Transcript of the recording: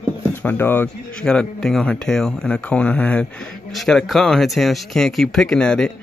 That's my dog. She got a thing on her tail and a cone on her head. She got a cut on her tail and she can't keep picking at it.